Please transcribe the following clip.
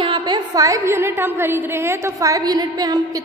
यहाँ पे 5 यूनिट हम खरीद रहे हैं तो 5 यूनिट पे हम।